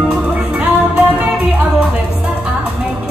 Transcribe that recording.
Now there may be other lips that I may.